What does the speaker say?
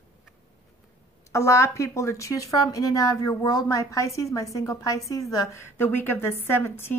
A lot of people to choose from in and out of your world, my Pisces, my single Pisces, the week of the 17th.